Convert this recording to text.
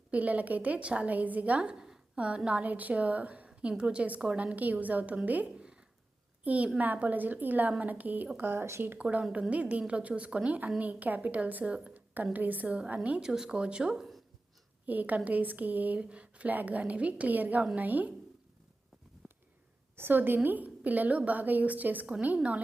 పిల్లలకైతే చాలా ఈజీగా నాలెడ్జ్ ఇంప్రూవ్ చేసుకోవడానికి యూజ్ అవుతుంది. ఈ మ్యాపాలజీ ఇలా మనకి ఒక షీట్ కూడా ఉంటుంది. దీంట్లో చూసుకొని అన్ని క్యాపిటల్స్, కంట్రీస్ అన్నీ చూసుకోవచ్చు. ఏ కంట్రీస్కి ఏ ఫ్లాగ్ అనేవి క్లియర్గా ఉన్నాయి. సో దీన్ని పిల్లలు బాగా యూస్ చేసుకొని నాలెడ్జ్.